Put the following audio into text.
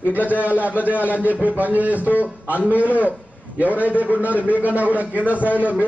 ఇట్లా చేయాలి అట్లా చేయాలి అని చెప్పి పనిచేస్తూ అన్నిలో ఎవరైతే ఉన్నారో మీకన్నా కూడా కింద స్థాయిలో.